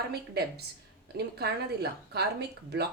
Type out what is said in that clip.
ಡೆಬ್ಸ್ ನಿಮ್ಗೆ ಕಾಣೋದಿಲ್ಲ, ಕಾರ್ಮಿಕ್.